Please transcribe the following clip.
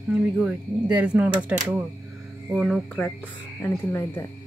Here we go. There is no rust at all or no cracks, anything like that.